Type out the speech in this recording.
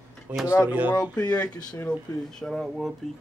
We in Shout out to studio. World P and Casino P. Shout out World P.